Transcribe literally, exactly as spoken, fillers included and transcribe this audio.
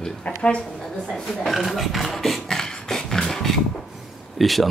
I price from the other side so that I don't block the light. It's.